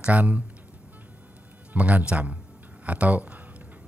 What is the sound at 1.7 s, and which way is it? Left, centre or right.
A man's voice, right.